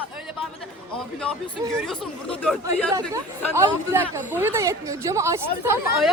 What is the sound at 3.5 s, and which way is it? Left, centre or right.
Speech, centre.